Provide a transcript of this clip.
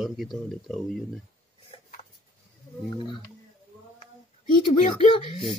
Kita udah tahu juga nah. Bingung. Itu banyak ya.